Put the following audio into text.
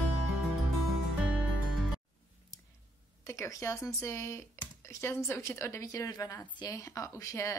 Tak jo, chtěla jsem se učit od 9 do 12 a už je.